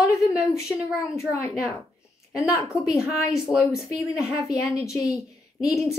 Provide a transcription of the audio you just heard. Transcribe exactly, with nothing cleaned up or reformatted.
Lot of emotion around right now. And that could be highs, lows, feeling a heavy energy, needing to